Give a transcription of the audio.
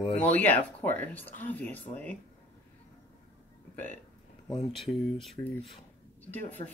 Well, yeah, of course. Obviously. But 1, 2, 3, 4. Do it for